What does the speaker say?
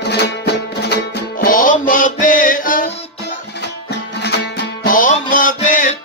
Oma be.